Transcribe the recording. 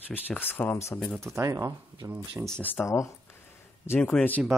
Oczywiście schowam sobie go tutaj, o, żeby mu się nic nie stało. Dziękuję Ci bardzo.